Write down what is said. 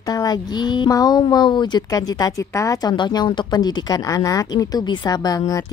Kita lagi mau mewujudkan cita-cita, contohnya untuk pendidikan anak, ini tuh bisa banget.